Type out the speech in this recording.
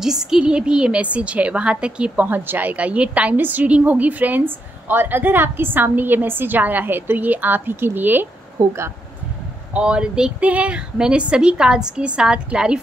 जिसके लिए भी ये मैसेज है वहाँ तक ये पहुँच जाएगा। ये टाइमलेस रीडिंग होगी फ्रेंड्स, और अगर आपके सामने ये मैसेज आया है तो ये आप ही के लिए होगा। और देखते हैं, मैंने सभी कार्ड्स के साथ क्लैरिफाई।